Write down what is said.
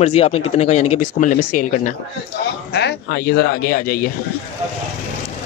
मर्जी आपने कितने का यानी कि इसको मोहल्ले में सेल करना है। हाँ, ये ज़रा आगे आ जाइए।